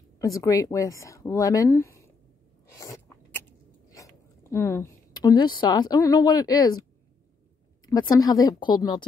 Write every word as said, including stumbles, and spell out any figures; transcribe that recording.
It's great with lemon. Mm. And this sauce, I don't know what it is, but somehow they have cold melted.